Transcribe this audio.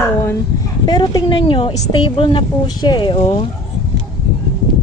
Pero tingnan nyo, stable na po siya eh, oh.